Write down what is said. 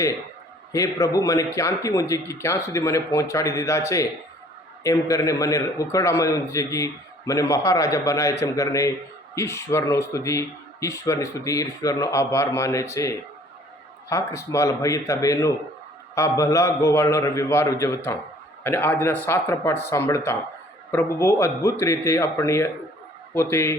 હે પ્રભુ, મને ક્યાંથી ઊંચી ક્યાં સુધી મને પહોંચાડી દીધા છે એમ કરીને મને ઉકરડામાં ઊંચી મને મહારાજા બનાવે છે એમ કરીને ઈશ્વરની સ્તુતિ, ઈશ્વરનો આભાર માને છે. હા ખ્રિસ્તમાં ભાઈ તથા બહેનો, આ ભલા ગોવાળનો રવિવાર ઉજવતા અને આજના શાસ્ત્રપાઠ સાંભળતા પ્રભુ બહુ અદ્ભુત રીતે આપણને પોતે.